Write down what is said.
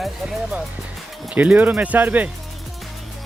Geliyorum Eser Bey.